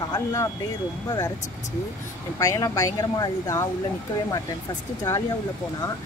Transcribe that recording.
கால்லாம் அப்படியே ரொம்ப விரைச்சிக்கிச்சு. என் பையன்லாம் பயங்கரமாக அழுதான், உள்ளே நிற்கவே மாட்டேன். ஃபஸ்ட்டு ஜாலியாக உள்ளே போனால்.